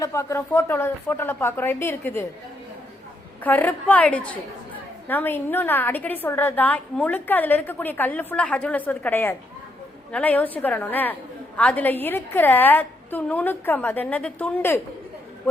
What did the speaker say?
பாக்குறோம், போட்டோல பாக்குறோம், எப்படி இருக்குது? கருப்பாயிடுச்சு. நாம இன்னும் நான் அடிக்கடி சொல்றதுதான், முழுக்க அதுல இருக்கக்கூடிய கல்லு ஃபுல்லா ஹஜருல் அஸ்வத் கிடையாது. நல்லா யோசிச்சுக்கிறணும்னு. அதுல இருக்கிற நுணுக்கம், அது என்னது, துண்டு.